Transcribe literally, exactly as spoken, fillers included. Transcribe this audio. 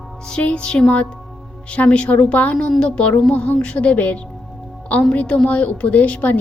Shri Srimat Swami Swarupananda পরমহংসদেবের অমৃতময় উপদেশবাণী।